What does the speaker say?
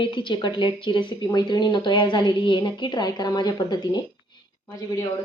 मेथीचे कटलेटची रेसिपी मैत्रिणींना तयार झालेली आहे. नक्की ट्राय करा माझ्या पद्धतीने. माझे व्हिडिओ आवडत.